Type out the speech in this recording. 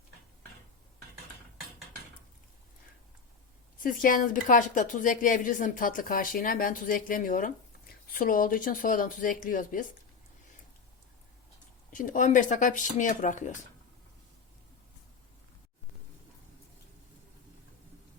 Siz kendiniz bir kaşık da tuz ekleyebilirsiniz tatlı kaşığına. Ben tuz eklemiyorum. Sulu olduğu için sonradan tuz ekliyoruz biz. Şimdi 15 dakika pişirmeye bırakıyoruz.